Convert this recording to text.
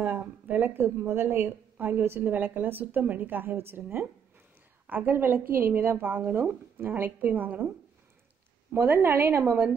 விளக்கு முதல்ல வாங்கி வச்சுருந்த விளக்கெல்லாம் சுத்தம் பண்ணி காய வச்சுருந்தேன். அகல் விளக்கு இனிமேல் தான் வாங்கணும், நாளைக்கு போய் வாங்கணும். முதல் நாளே நம்ம வந்து.